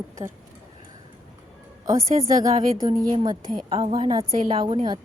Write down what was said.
उत्तर. असे जगावे दुनियेमध्ये आव्हानाचे लावूनि.